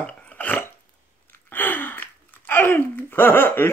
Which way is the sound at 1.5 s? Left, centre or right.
Left.